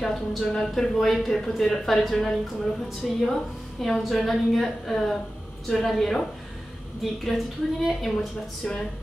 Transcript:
Creato un journal per voi per poter fare journaling come lo faccio io. È un journaling giornaliero di gratitudine e motivazione.